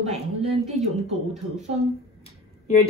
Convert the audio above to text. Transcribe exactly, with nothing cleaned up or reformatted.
Bạn lên cái dụng cụ thử phân. Your